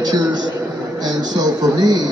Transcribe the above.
And so for me,